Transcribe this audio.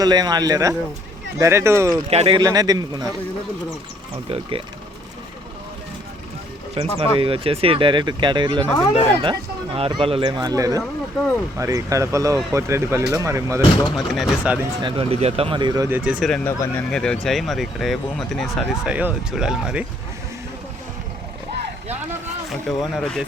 ఏం ఆడలేరా? Direct కేటగిరీలోనే దింపుకున్నారు. Okay okay friends, మరి ఇవి వచ్చేసి డైరెక్ట్ కేటగిరీలోనే దింపారంట. ఆరు పళ్ళలో ఏం ఆడలేదు. మరి కడపలో పోతిరెడ్డిపల్లిలో మరి మొదటి బహుమతిని అయితే సాధించినటువంటి జత మరి ఈరోజు వచ్చేసి రెండో పంద్యానికి అయితే వచ్చాయి. మరి ఇక్కడ ఏ బహుమతిని సాధిస్తాయో చూడాలి మరి. ఓకే, ఓనర్ వచ్చేసి.